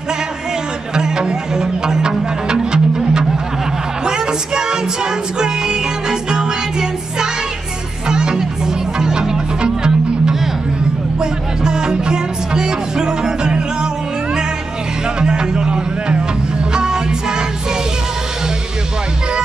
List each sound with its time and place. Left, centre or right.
0.9 s music: centre
15.1 s music: centre